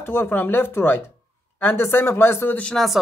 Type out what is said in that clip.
To work from left to right. And the same applies to addition and.